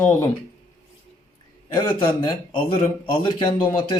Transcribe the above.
Oğlum? Evet anne, alırım. Alırken domates.